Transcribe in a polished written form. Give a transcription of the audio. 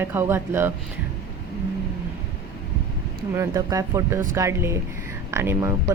खाऊ घातलं. मग नंतर काय फोटोज काढले आणि मग.